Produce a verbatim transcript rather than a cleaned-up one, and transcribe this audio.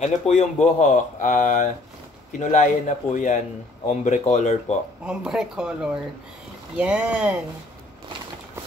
Ano po yung buhok? Ah, kinulayan na po yan. Ombre color po. Ombre color. Yan.